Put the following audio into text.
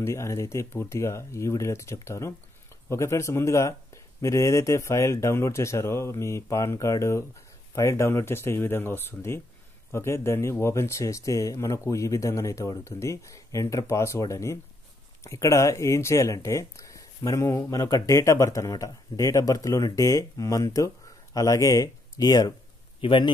అనేది అయితే పూర్తిగా ఈ వీడియోలో అయితే చెప్తాను. ఓకే ఫ్రెండ్స్, ముందుగా మీరు ఏదైతే ఫైల్ డౌన్లోడ్ చేశారో మీ pan card file download చేస్తే ఈ విధంగా వస్తుంది. ఓకే, దాన్ని ఓపెన్ చేస్తే మనకు ఈ విధంగానైతే అడుగుతుంది ఎంటర్ పాస్వర్డ్ అని. ఇక్కడ ఏం చేయాలంటే మనము మన యొక్క date of birth అనమాట. డేట్ ఆఫ్ బర్త్లోని డే, మంత్ అలాగే ఇయర్ ఇవన్నీ.